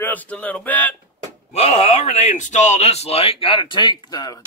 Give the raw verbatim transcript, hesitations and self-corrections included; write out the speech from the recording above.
Just a little bit. Well, however they install this light, gotta take the